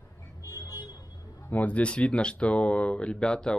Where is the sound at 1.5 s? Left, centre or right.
Left.